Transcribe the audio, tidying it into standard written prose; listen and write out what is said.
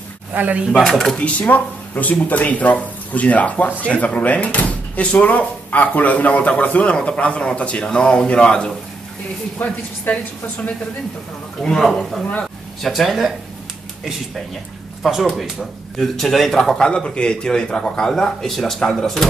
Alla riga. Basta pochissimo, lo si butta dentro così nell'acqua, senza problemi, e solo una volta a colazione, una volta a pranzo, una volta a cena, no ogni lavaggio. E quanti cestelli ci posso mettere dentro? Uno alla volta. Si accende e si spegne. Fa solo questo. C'è già dentro acqua calda perché tira dentro acqua calda e se la scalda da solo.